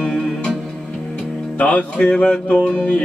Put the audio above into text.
Taas kevät on.